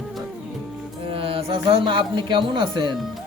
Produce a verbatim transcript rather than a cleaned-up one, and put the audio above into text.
আহ, চাচা আপনি কেমন আছেন?